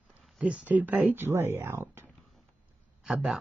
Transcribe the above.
This two-page layout about